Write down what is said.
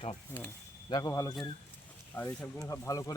দেখো ভালো করে, আর এইসবগুলো সব ভালো করে।